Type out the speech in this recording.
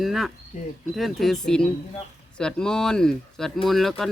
เนาะ เทินถือศีล สวดมนต์สวดมนต์แล้วก็